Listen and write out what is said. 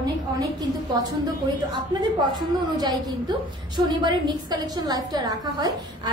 অনেক অনেক কিন্তু পছন্দ করি। তো আপনাদের পছন্দ অনুযায়ী কিন্তু শনিবারের মিক্স কালেকশন লাইভটা রাখা হয়।